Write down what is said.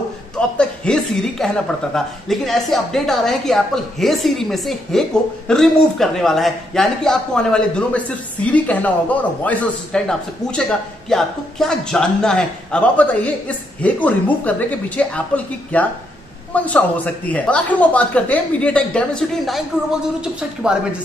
तो अब तक हे सीरी कहना पड़ता था, लेकिन ऐसे अपडेट आ रहे हैं कि एप्पल हे सीरी में से हे को रिमूव करने वाला है, यानी कि आपको आने वाले दिनों में सिर्फ सीरी कहना होगा और वॉइस असिस्टेंट आपसे पूछेगा कि आपको क्या जानना है। अब आप बताइए, इस हे को रिमूव करने के पीछे एप्पल की क्या मंशा हो सकती है। और आखिर में बात करते हैं MediaTek Dimensity 9200 chipset के बारे में।